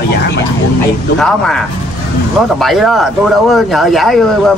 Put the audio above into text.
Giả mạnh quân này đúng không à? Nói tầm bậy đó, tôi đâu có nhờ giả.